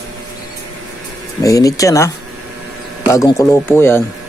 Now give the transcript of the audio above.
Mainit yan ha. Bagong kulo po yan.